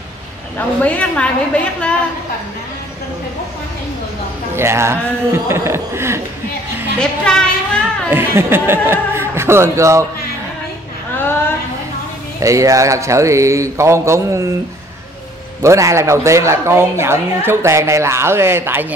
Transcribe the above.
Đâu biết, mai mới biết đó. Dạ. Đẹp trai quá. Cảm ơn cô. Thì thật sự thì con cũng bữa nay lần đầu tiên là con nhận số tiền này là ở tại nhà.